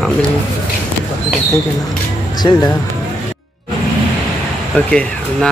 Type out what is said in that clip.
Okay,